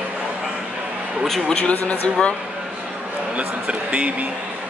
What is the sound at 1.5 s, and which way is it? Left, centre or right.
Speech, left.